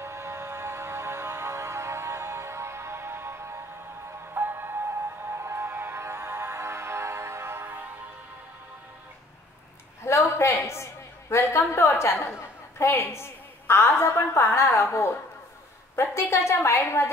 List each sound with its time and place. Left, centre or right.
0.0 s music: right
10.0 s a sound: left
16.0 s a woman's voice: left